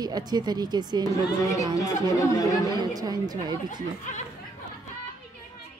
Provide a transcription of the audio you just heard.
अच्छे तरीके से इन लोगों ने डांस किया, हम लोगों ने अच्छा एंजॉय भी किया।